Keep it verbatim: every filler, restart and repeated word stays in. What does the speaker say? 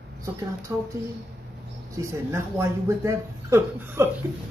So can I talk to you? She said, not while you with that motherfucker.